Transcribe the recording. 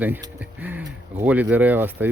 Голі дерева стають.